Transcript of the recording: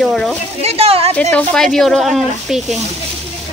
Euro. Dito, ate. Ito, 5 euro ang picking.